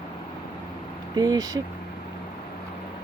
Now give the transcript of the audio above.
Değişik.